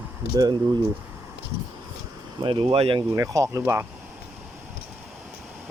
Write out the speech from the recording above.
เดินดูอยู่ ไม่รู้ว่ายังอยู่ในคอกหรือเปล่า